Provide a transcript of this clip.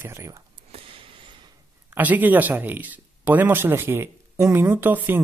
Arriba. Así que ya sabéis, podemos elegir un minuto, 5.